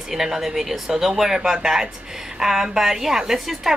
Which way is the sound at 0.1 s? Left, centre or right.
Centre.